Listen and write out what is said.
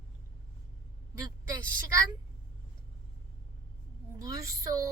늑대 시간? 물소.